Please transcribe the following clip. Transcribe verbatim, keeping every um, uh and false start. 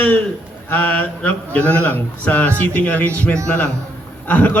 Ah, uh, gano'n na lang, sa seating arrangement na lang. Ah,